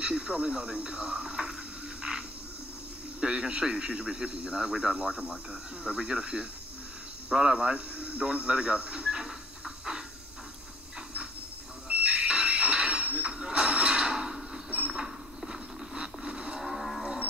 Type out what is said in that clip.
She's probably not in car. Yeah, you can see she's a bit hippie, you know. We don't like them like that. But we get a few. Righto, mate. Don't let her go.